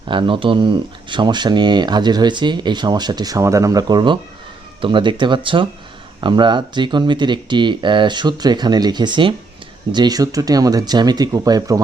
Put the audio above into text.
নতুন সমস্যা নিয়ে হাজির হয়েছি। এই সমস্যাটির সমাধান আমরা করব। তোমরা দেখতে পাচ্ছ আমরা ত্রিকোণমিতির একটি সূত্র এখানে লিখেছি, যেই সূত্রটি আমাদের জ্যামিতিক উপায়ে প্রমাণ।